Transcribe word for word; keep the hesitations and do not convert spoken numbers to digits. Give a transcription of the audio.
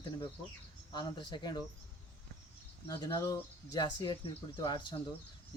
ತಿನ್ನಬೇಕು. ಆನಂತರ ಸೆಕೆಂಡು, ನಾವು ದಿನಾಲು ಜಾಸ್ತಿ ಎಷ್ಟು ನೀರು ಕುಡಿತೀವಿ ಆಟ್ ಚಂದ.